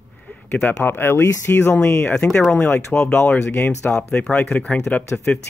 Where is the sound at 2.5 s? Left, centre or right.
Left.